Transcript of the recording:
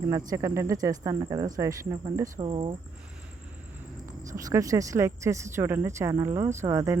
నచ్చే కంటెంట్ చేస్తాను కదా, సజెషన్ ఇవ్వండి. సో సబ్స్క్రైబ్ చేసి లైక్ చేసి చూడండి ఛానల్లో. సో అదే.